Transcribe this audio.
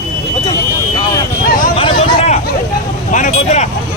మనకొద్దురా, మనకొద్దురా.